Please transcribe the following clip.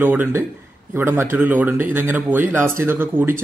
ലോഡുണ്ട്, ഇവിടെ മറ്റൊരു ലോഡുണ്ട്. ഇതെങ്ങനെ പോയി ലാസ്റ്റ് ഇതൊക്കെ കൂടി.